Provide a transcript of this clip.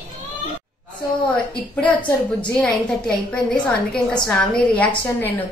So ఇప్పుడే వచ్చారు బుజ్జి, 9:30 అయిపోయింది. సో అందుకే ఇంకా శ్రావణి రియాక్షన్ నేను